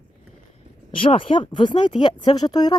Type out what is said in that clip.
Жах, ви знаєте, це вже той раз.